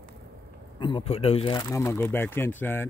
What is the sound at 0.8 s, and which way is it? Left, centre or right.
Speech, centre.